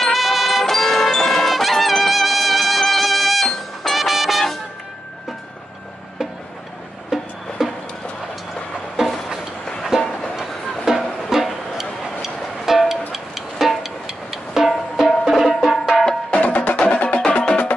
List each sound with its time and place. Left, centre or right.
0.0 s music: centre
0.7 s music: centre
7.1 s music: centre
9.9 s music: centre
10.4 s music: centre
16.3 s music: left
17.2 s music: left